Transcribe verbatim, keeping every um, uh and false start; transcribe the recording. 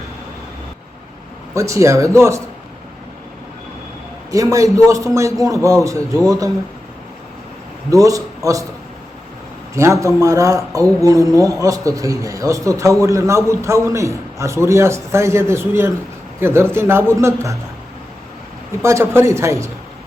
પછી આવે દોસ્ત. એમાંય દોસ્તમાંય ગુણ ભાવ છે. જુઓ તમે, દોષ અસ્ત, જ્યાં તમારા અવગુણનો અસ્ત થઈ જાય. અસ્ત થવું એટલે નાબૂદ થવું નહીં. આ સૂર્યાસ્ત થાય છે તે સૂર્ય કે ધરતી નાબૂદ નથી થતા, એ પાછા ફરી થાય છે.